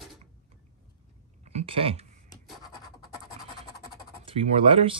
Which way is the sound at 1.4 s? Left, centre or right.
Right.